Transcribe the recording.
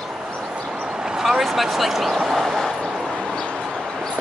My car is much like me.